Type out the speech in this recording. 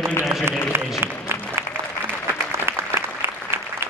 Recognize your dedication.